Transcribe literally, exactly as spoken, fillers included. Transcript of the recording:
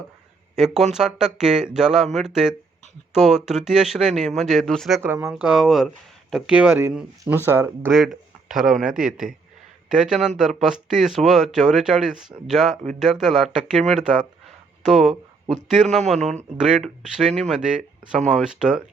एकोणसाठ टक्के ज्याला मिळते तो तृतीय श्रेणी म्हणजे दुसऱ्या क्रमांकावर टक्केवारीनुसार ग्रेड ठरवण्यात येते. त्याच्यानंतर पस्तीस व चौवेचाळीस ज्या विद्यार्थ्याला टक्के मिळतात तो उत्तीर्ण म्हणून ग्रेड श्रेणीमध्ये समाविष्ट.